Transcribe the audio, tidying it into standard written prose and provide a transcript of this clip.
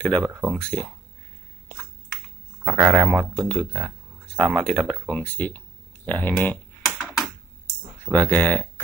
tidak berfungsi. Pakai remote pun juga sama, tidak berfungsi. Ya, ini sebagai.